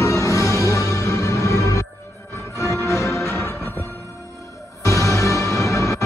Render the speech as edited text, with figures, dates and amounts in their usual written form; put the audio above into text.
(no speech)